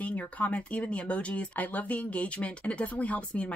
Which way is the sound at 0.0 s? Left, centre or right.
Left.